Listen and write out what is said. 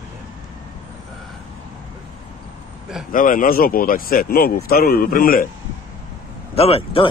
Давай на жопу вот так сядь, ногу вторую выпрямляй. Давай, давай.